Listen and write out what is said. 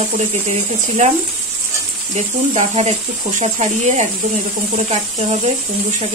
করে কেটে রেখেছিলাম। দেখুন, ডাঁটার একটু খোসা ছাড়িয়ে একদম এরকম করে কাটতে হবে। কুমড়ো শাকের।